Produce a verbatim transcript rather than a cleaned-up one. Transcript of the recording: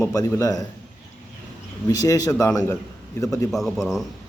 பதிவில் விசேஷ தானங்கள் இதை பற்றி பார்க்க போகிறோம்.